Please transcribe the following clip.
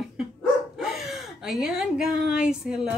Ayan guys, hello.